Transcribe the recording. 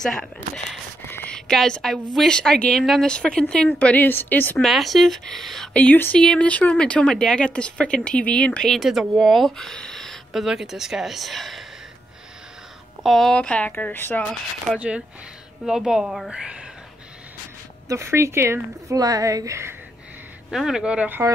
That happened. Guys, I wish I gamed on this freaking thing, but it's massive. I used to game in this room until my dad got this freaking TV and painted the wall. But look at this, guys. All Packer stuff. Fudging the bar. The freaking flag. Now I'm gonna go to